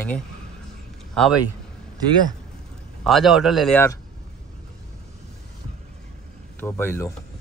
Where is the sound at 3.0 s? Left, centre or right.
Centre.